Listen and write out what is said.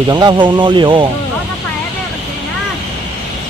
Cov nqaj hlau no li os.